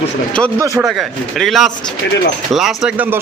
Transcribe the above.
1400 টাকায়। এটা কি লাস্ট? এটা লাস্ট। লাস্ট একদম।